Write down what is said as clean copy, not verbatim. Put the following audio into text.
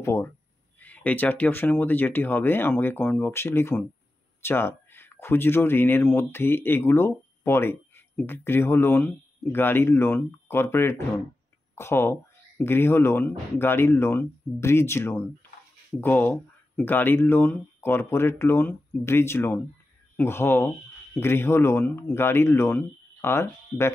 ওপর। এই চারটি অপশানের মধ্যে যেটি হবে আমাকে কমেন্ট বক্সে লিখুন। 4, খুচরো ঋণের মধ্যেই এগুলো পড়ে: গৃহ লোন, গাড়ির loan, corporate loan. খ, গৃহ লোন, গাড়ির loan, bridge loan. গ, গাড়ির loan, corporate loan, bridge loan. ঘ, গৃহ লোন, গাড়ির লোন আর।